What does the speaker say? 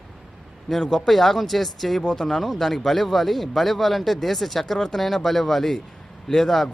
నేను గొప్ప యాగం చేయబోతున్నాను, దానికి బలివ్వాలి. బలివ్వాలంటే దేశ చక్రవర్తినైనా బలివ్వాలి, లేదా.